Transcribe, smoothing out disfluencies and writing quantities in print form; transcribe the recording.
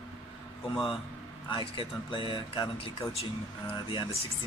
Former Ajax Cape Town player, currently coaching the under 16.